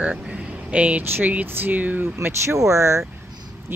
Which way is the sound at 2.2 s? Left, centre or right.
Right.